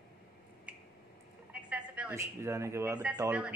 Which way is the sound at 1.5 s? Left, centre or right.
Centre.